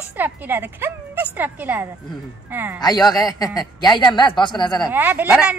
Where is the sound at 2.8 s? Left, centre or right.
Centre.